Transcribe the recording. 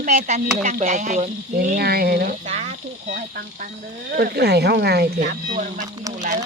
แม่ตานีตั้งใจให้จริง เห็นง่ายให้เนาะ ๆสาธุขอให้ปังๆเลย เพิ่นคือให้เฮาง่ายเถอะ สามตัวรางวัลที่หนึ่งเลย